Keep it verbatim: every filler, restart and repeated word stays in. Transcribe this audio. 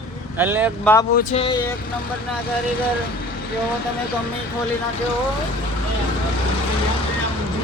એટલે એક બાબુ છે, એક નંબરના કારીગર. કેવો તમે ગમે ખોલી નાખ્યો.